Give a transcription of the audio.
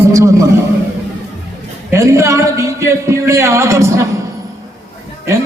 വന്നത്. എന്താണ് ബിജെപിയുടെ ആദർശം?